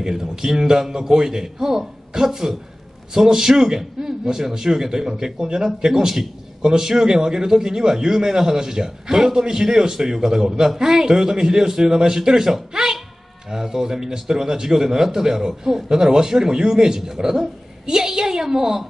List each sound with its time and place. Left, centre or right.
0.0 s a man's voice: centre
12.7 s cat: centre
13.5 s a man's voice: centre